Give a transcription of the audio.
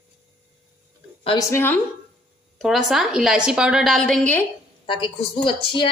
अब इसमें हम थोड़ा सा इलायची पाउडर डाल देंगे ताकि खुशबू अच्छी आए।